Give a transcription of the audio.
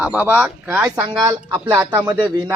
बाबा, काय सांगाल, आपल्या हातामध्ये वीणा?